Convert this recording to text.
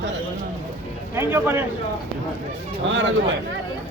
Thank you Paresh. હા રાજુભાઈ.